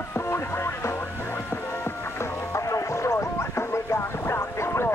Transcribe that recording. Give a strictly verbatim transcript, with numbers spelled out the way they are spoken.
I'm no shorty, nigga, I stop the.